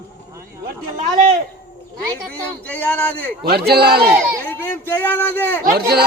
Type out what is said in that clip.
వర్ధిల్లాలి. జై భీమ్, జై యానాది. వర్ధిల్లాలి. జై భీమ్, జై యానాది. వర్ధిల్లాలి.